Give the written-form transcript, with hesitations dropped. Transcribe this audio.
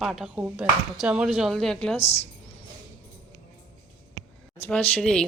পাটা খুব ব্যথা করছে। আমার জল দিয়ে এক গ্লাস। কাজ বাজ সেরে এই।